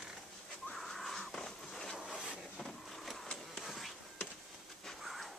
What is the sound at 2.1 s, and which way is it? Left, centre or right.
Train, centre.